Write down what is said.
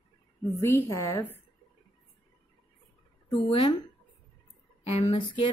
We have 2m m square.